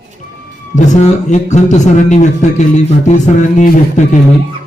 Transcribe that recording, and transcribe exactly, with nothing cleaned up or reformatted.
जसं एक खंत सरांनी व्यक्त केली, पाटील सरांनी व्यक्त केली.